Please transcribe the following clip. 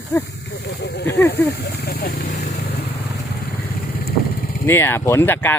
เนี่ยผลจากการ